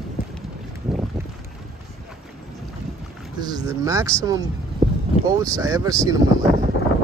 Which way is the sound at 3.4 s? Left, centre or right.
Centre.